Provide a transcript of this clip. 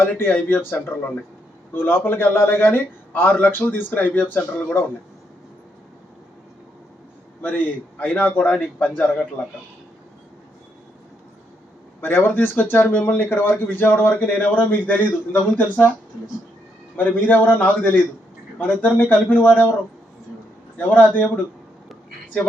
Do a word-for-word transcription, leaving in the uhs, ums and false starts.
Quality IVF సెంటర్లు ఉన్నాయి. నువ్వు లోపలికి వెళ్ళాలి కానీ ఆరు లక్షలు తీసుకునే ఐవీఎఫ్ సెంటర్లు కూడా ఉన్నాయి. మరి అయినా కూడా నీకు పని జరగట్లే అక్కడ. మరి ఎవరు తీసుకొచ్చారు మిమ్మల్ని ఇక్కడ వరకు, విజయవాడ వరకు? నేనెవరో మీకు తెలియదు, ఇంతకుముందు తెలుసా? మరి మీరెవరో నాకు తెలియదు. మన ఇద్దరిని కలిపిన వాడెవరు? ఎవరా దేవుడు? శివ.